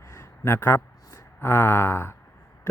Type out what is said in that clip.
นะครับ